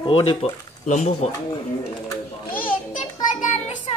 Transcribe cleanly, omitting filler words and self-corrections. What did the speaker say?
Oh, di po. Lembuh po.